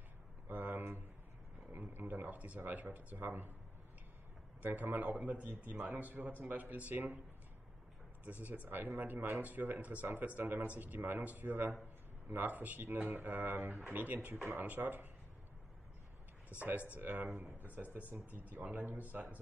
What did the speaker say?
um dann auch diese Reichweite zu haben. Dann kann man auch immer die Meinungsführer zum Beispiel sehen. Das ist jetzt allgemein die Meinungsführer. Interessant wird es dann, wenn man sich die Meinungsführer nach verschiedenen Medientypen anschaut. Das heißt, das sind die Online-News-Seiten.